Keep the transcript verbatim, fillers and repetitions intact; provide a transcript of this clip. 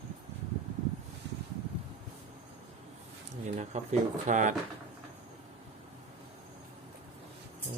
นี่นะครับฟิวส์ขาด